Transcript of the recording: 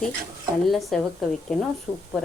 நல்லா செவக்க வைக்கணும். சூப்பராக.